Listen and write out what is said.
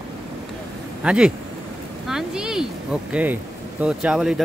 हाँ जी, हाँ जी, ओके। तो चावल इधर।